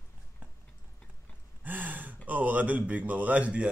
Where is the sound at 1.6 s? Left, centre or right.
Right.